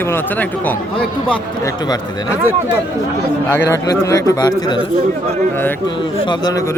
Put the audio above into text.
মনে হচ্ছে না একটু কম? একটু বাড়তি। একটু বাড়তি, তাই না? একটু বাড়তি। আগের হাটের তুলনায় একটু বাড়তি দর্শক। একটু সব ধরনের গরু।